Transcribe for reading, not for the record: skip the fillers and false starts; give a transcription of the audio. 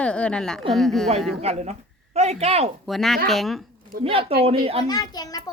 อ นั่นล่ะ เหมือนอยู่วัยเดียวกันเลยเนาะ เฮ้ย ก้าว หัวหน้าแก๊ง เมียโตนี่อัน หัวหน้าแก๊งนะ